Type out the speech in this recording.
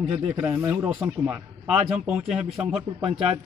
मुझे देख रहे हैं, मैं हूं रोशन कुमार। आज हम पहुंचे हैं विशंभरपुर पंचायत।